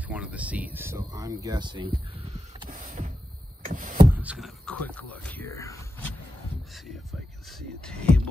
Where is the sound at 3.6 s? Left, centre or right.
Right.